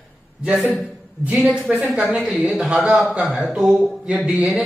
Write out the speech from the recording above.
जैसे gene expression करने के लिए धागा आपका है तो ये डीएनए।